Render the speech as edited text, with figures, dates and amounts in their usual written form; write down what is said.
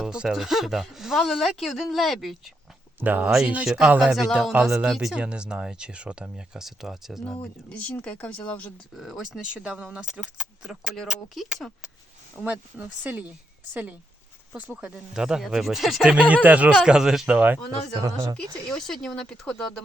Тобто селищі, да. Два лелеки, один лебідь. Да, і ще, Жіночка, яка взяла у нас лебідь, да, але лебідь кицю. я не знаю, чи що там, яка ситуація з Ну, лебедем. жінка, яка взяла вже ось нещодавно у нас трьохкольорову кицю у мене, ну, в селі. В селі. Послухай, Денис, Да-да, я тобі теж вибач, ти мені теж розказуєш, давай. Вона взяла нашу кицю, і ось сьогодні вона підходила до